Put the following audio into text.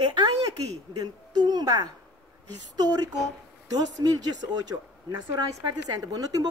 E aña aki den Tumba Históriko 2018 na Sorange Party Center. Bo no tin bo.